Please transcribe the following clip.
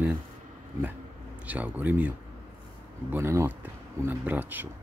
Beh, ciao cuore mio, buonanotte, un abbraccio.